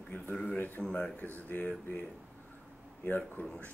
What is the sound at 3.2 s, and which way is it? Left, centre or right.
Speech, left.